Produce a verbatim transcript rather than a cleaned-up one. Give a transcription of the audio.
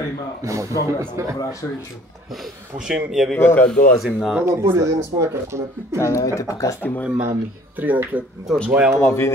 Ima program Obraševiću. Pušim, jebi ga, kad dolazim na Uglavnom podijeljeni smo nekako na Da, nemojte pokazati moje mami. Tri neke točke. Moja mama vidi.